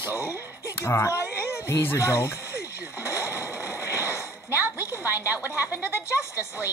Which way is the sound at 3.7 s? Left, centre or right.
Left.